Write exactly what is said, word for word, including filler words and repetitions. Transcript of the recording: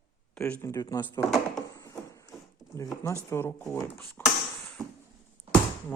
Тиждень дев'ятнадцятого року. дев'ятнадцятого року випуску.